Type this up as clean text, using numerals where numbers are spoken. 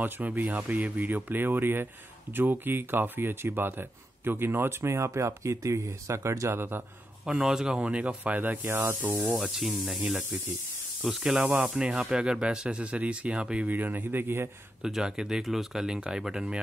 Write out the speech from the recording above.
Notch में भी यहाँ पे ये वीडियो प्ले हो रही है, जो कि काफ़ी अच्छी बात है, क्योंकि नॉच में यहाँ पे आपकी इतनी हिस्सा कट जाता था और नॉच का होने का फ़ायदा क्या, तो वो अच्छी नहीं लगती थी। तो उसके अलावा आपने यहाँ पे अगर बेस्ट एसेसरीज़ की यहाँ पे ये वीडियो नहीं देखी है तो जाके देख लो, उसका लिंक आई बटन में।